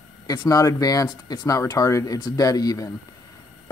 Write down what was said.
It's not advanced, it's not retarded, it's dead even.